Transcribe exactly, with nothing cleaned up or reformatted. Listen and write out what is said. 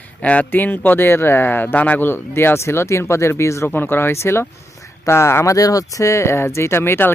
তিন পদের দানাগুলো দেওয়া ছিল, তিন পদের বীজ রোপণ করা হয়েছিল। তা আমাদের হচ্ছে যেটা মেটাল।